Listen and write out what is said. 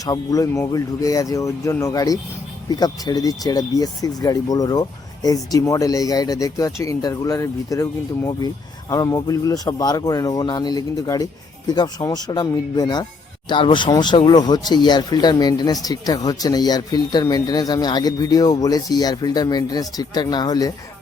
সবগুলোই মোবিল ঢুকে গেছে, ওর জন্য গাড়ি পিক আপ ছেড়ে দিচ্ছে। এটা BS6 গাড়ি, বোলেরো HD model. এই গাড়িটা দেখতে পাচ্ছ, ইন্টারকুলারের ভিতরেও কিন্তু মোবিল। আমরা মোবিলগুলো সব বার করে নেবো, না নিলে কিন্তু গাড়ি পিক আপ সমস্যাটা মিটবে না। টার্বো সমস্যাগুলো হচ্ছে air filter maintenance ঠিকঠাক হচ্ছে না। Air filter maintenance আমি আগের ভিডিও বলেছি, air filter maintenance ঠিকঠাক না হলে।